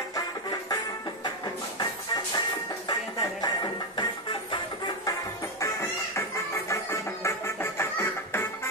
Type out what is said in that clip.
ഞാൻ തരാം.